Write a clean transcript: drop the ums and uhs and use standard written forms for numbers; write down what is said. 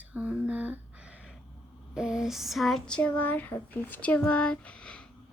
Sonra sertçe var, hafifçe var.